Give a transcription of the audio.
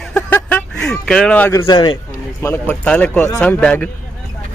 ఇక్కడ గురుస్వామి, మనకు భక్తాలు ఎక్కువ. స్వామి బ్యాగ్.